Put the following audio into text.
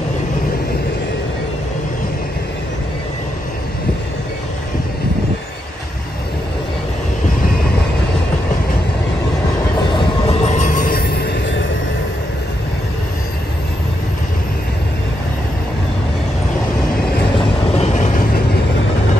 (no speech)